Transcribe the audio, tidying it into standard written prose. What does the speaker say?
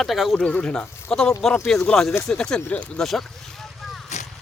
টাকা উঠে না। কত বড় পেঁয়াজগুলো হয়েছে দেখছেন প্রিয় দর্শক।